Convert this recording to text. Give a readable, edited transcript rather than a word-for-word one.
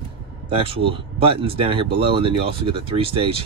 The actual buttons down here below, and then you also get the 3-stage